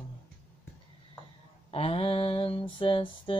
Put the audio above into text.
Ancestors.